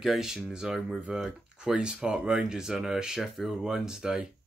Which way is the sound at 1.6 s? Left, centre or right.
Right.